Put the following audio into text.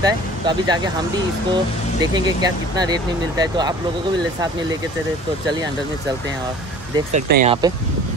है। तो अभी जाके हम भी इसको देखेंगे क्या कितना रेट में मिलता है, तो आप लोगों को भी साथ में लेके चले। तो चलिए अंदर में चलते हैं और देख सकते हैं यहाँ पे।